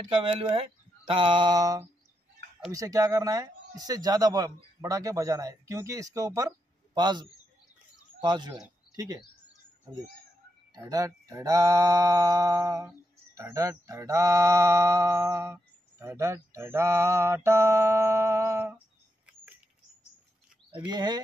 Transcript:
का वैल्यू है टा। अब इसे क्या करना है, इससे ज़्यादा बढ़ा के बजाना है, क्योंकि इसके ऊपर पास पास जो है, ठीक है। अब देखो, टडा टडा टडा टडा टडा टडा टा। अब ये है।